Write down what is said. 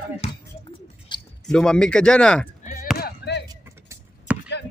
Lumamig ka dyan ah.